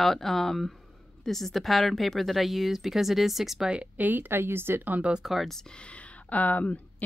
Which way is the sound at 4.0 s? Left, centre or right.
Right.